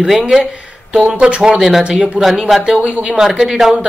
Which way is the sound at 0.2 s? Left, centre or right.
Centre.